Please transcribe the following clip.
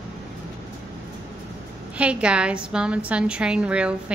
Hey guys, Mom and Son Train Rail.